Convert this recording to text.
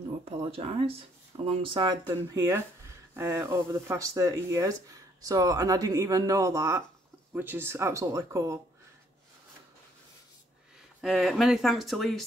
I do apologise. Alongside them here over the past 30 years. So, and I didn't even know that, which is absolutely cool. Many thanks to